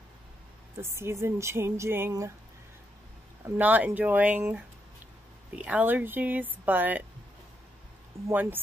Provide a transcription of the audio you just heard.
The season changing. I'm not enjoying the allergies, but once